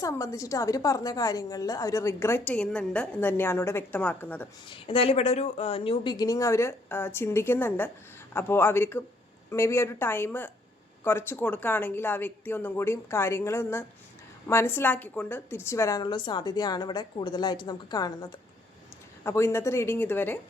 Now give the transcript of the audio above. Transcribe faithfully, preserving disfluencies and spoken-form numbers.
സംബന്ധിച്ചിട്ട് അവർ പറഞ്ഞ കാര്യങ്ങളിൽ അവർ റിഗ്രറ്റ് ചെയ്യുന്നുണ്ട് എന്ന് തന്നെയാണ് ഇവിടെ വ്യക്തമാക്കുന്നത്. എന്തായാലും ഇവിടെ ഒരു ന്യൂ ബിഗിനിങ് അവർ ചിന്തിക്കുന്നുണ്ട്. അപ്പോൾ അവർക്ക് മേ ബി ഒരു ടൈം കുറച്ച് കൊടുക്കുകയാണെങ്കിൽ ആ വ്യക്തി ഒന്നും കൂടി കാര്യങ്ങളൊന്ന് മനസ്സിലാക്കിക്കൊണ്ട് തിരിച്ചു വരാനുള്ള സാധ്യതയാണ് ഇവിടെ കൂടുതലായിട്ട് നമുക്ക് കാണുന്നത്. അപ്പോൾ ഇന്നത്തെ റീഡിങ് ഇതുവരെ.